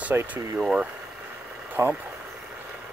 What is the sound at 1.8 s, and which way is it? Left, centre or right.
Speech, right.